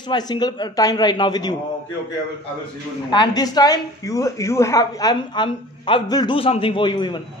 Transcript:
My single time right now with you. Oh, okay, I will see you. And this time you have I will do something for you even.